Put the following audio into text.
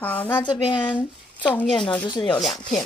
好，那这边粽叶呢，就是有两片。